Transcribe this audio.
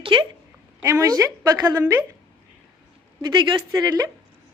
Ki emoji bakalım bir. Bir de gösterelim.